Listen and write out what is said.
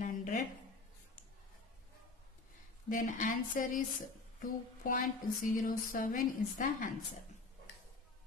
100. Then answer is 2.07 is the answer.